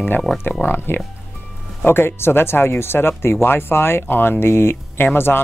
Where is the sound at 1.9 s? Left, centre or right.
Left.